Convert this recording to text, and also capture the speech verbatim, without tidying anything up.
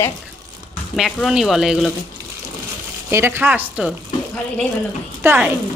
দেখ, ম্যাকরনি বলে এগুলোকে। এটা খাস তো? তাই।